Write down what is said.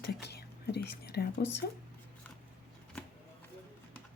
Такі різні ребуси.